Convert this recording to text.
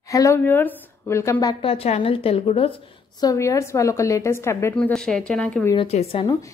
Hello viewers, welcome back to our channel Telugu Dose. So viewers, వాళ్ళు ఒక latest update మీద share చేయడానికి video చేశాను.